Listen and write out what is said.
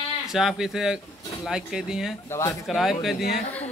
चाप के इसे लाइक कर दिए, सब्सक्राइब कर दिए।